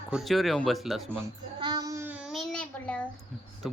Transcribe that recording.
खुर्चीवर येऊन बसलास मग. मी नाही बोललं. तू.